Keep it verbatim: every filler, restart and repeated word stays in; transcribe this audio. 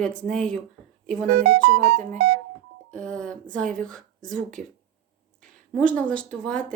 З нею, і вона не відчуватиме е, зайвих звуків. Можна влаштувати.